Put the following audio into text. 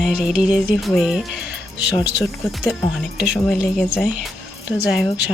Ready ready হয়ে short shoot করতে অনেকটা সময় লেগে যায়। তো যাই হোক।